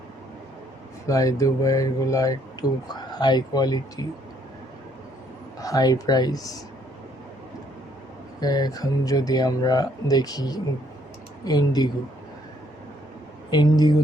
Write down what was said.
Fly দুবাইয়েরগুলা একটু high quality, high price. এখন যদি আমরা দেখি ইন্ডিগো। ইন্ডিগো।